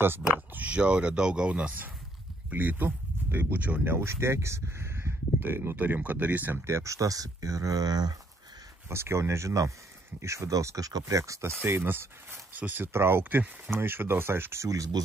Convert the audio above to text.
Bet žiauriai daug gaunas plytų, tai būčiau neužtekis. Tai nutarėm, kad darysim tepštas ir paskiau nežinau, iš vidaus kažką prieks tas seinas susitraukti. Nu, iš vidaus, aišku, siūlis bus.